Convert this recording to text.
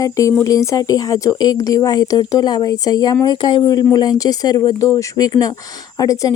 मुलींसाठी हा जो एक दिवा आहे तर तो लावायचा. यामुळे काय होईल, मुलांचे सर्व दोष, विघ्न, अडचणी.